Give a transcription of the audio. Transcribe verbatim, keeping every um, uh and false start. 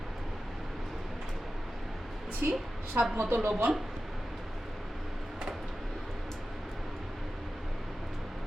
দিচ্ছি স্বাদ মতো লবণ।